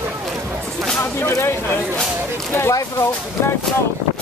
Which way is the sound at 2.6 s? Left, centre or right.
Left.